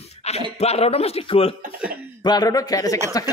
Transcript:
Bal rono mesti gol. Bal rono gak ada sing kecek.